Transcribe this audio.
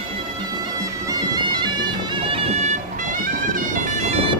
(no speech)